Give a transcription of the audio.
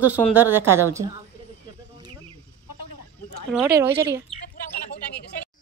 ସୁନ୍ଦର ଦେଖାଯାଉଛି। ରହ ଟିକେ, ରହିଯା ଟିକେ।